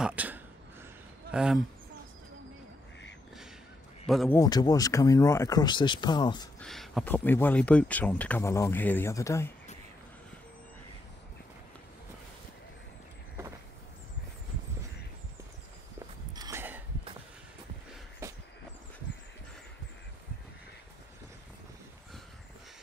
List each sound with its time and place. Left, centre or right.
0.0 s speech: centre
4.1 s speech: centre
4.4 s speech: centre
6.6 s speech: centre
16.3 s a sound: centre
18.2 s a sound: centre